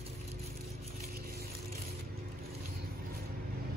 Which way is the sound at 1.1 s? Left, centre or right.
Right.